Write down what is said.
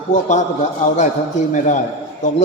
ปั๊วป๊าก็จะเอาได้ทันทีไม่ได้ ต้อง